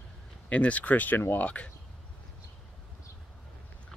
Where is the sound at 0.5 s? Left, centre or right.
Left.